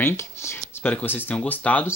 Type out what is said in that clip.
Espero que vocês tenham gostado.